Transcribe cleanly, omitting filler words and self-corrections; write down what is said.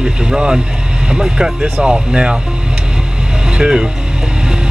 It to run. I'm going to cut this off now too.